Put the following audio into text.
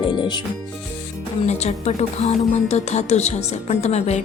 લઈ લેશું. તમને ચટપટું ખાવાનું મન તો થતું જ હશે, પણ તમે વેટ